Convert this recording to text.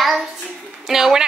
No, we're not.